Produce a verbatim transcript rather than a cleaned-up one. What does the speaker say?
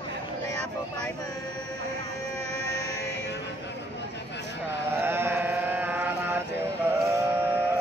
Lê áp bay mơ.